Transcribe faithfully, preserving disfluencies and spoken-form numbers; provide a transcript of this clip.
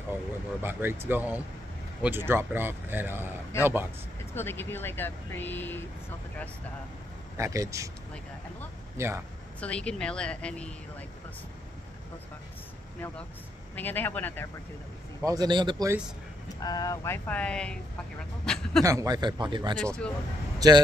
Or when we're about ready to go home, we'll just Yeah. drop it off at a Yeah. mailbox. It's cool. They give you like a pre self-addressed um, package, like an envelope. Yeah. So that you can mail it at any like post post box, mailbox. Like, they have one at the airport too that we've seen. What was the name of the place? Uh, Wi-Fi Pocket Rental. Wi-Fi Pocket Rental. There's two of them. Just.